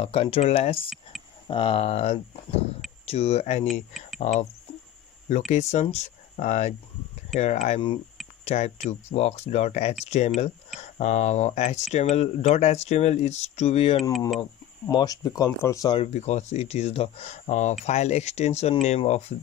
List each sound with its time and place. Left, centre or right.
0.0 s speech: left
1.1 s a sound: centre
1.5 s speech: left
5.5 s speech: left